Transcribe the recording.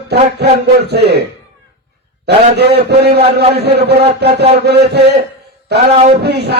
প্রত্যাখ্যান করছে। তারা যে পরিমাণ মানুষের উপর অত্যাচার করেছে, তারা অফিস।